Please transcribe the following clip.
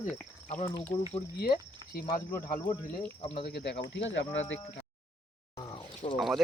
আমরা নৌকোর উপর গিয়ে সেই মাছগুলো ঢালবো, ঢেলে আপনাদেরকে দেখাবো, ঠিক আছে? আপনারা দেখতে থাকুন। আমাদের।